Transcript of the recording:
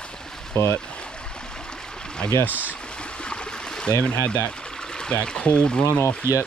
But I guess they haven't had that cold runoff yet.